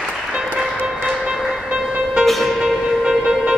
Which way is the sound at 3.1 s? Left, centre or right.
Centre.